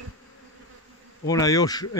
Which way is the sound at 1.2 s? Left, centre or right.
Centre.